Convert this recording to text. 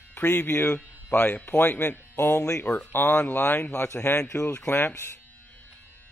Preview by appointment only or online. Lots of hand tools, clamps.